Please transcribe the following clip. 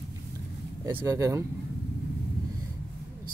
ऐसे करके हम।